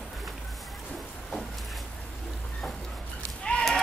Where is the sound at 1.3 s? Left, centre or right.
Centre.